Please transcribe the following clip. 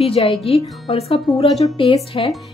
जाएगी और इसका पूरा जो टेस्ट है।